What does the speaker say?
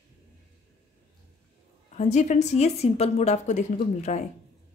हाँ जी फ्रेंड्स, ये simple mode आपको देखने को मिल रहा है।